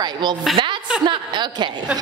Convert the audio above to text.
Right, well, that's not, okay.